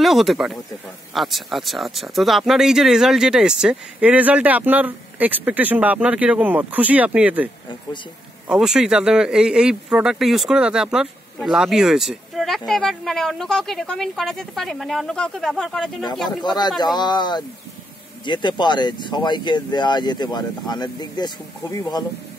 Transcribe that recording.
হতে পারে। হতে পারে। আচ্ছা আচ্ছা আচ্ছা। তো আপনার এই যে রেজাল্ট যেটা এসছে, এই রেজাল্টে আপনার এক্সপেকটেশন বা আপনার কিরকম মত, খুশি আপনি এতে? হ্যাঁ, খুশি। অবশ্যই তাতে এই প্রোডাক্টটা ইউজ করে তাতে আপনার লাভই হয়েছে। প্রোডাক্টটা এবার মানে অন্য কাউকে রেকমেন্ড করা যেতে পারে, মানে অন্য কাউকে ব্যবহার করার জন্য কি আপনি ব্যবহার করা বলতে পারবেন? যেতে পারে, সবাইকে দেওয়া যেতে পারে। ধানের দিক দিয়ে খুবই ভালো।